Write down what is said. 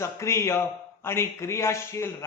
सक्रिय आणि क्रियाशील.